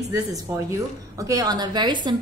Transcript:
This is for you. Okay, on a very simple